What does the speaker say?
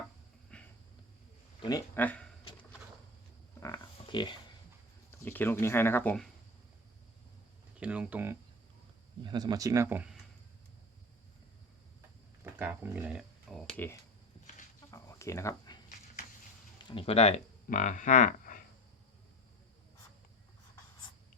ตัวนี้นะ โอเค จะเขียนลงตรงนี้ให้นะครับผม เขียนลงตรง ท่านสมาชิกนะครับผม ปากกาผมอยู่ไหนเนี่ยโอเค โอเคนะครับ อันนี้ก็ได้มา5